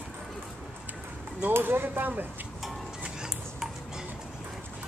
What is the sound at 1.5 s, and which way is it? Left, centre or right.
Speech, right.